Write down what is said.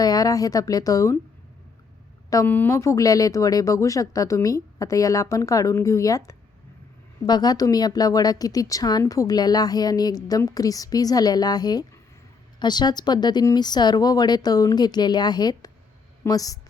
तयार आहेत आपले तळून. टम्म फुगलेले आहेत वडे, बघू शकता तुम्ही. आता याला आपण काढून घेऊयात. बघा तुम्ही, आपला वडा किती छान फुगलेला आहे आणि एकदम क्रिस्पी झालेला आहे. अशाच पद्धतीने मी सर्व वडे तळून घेतलेले आहेत. मस्त.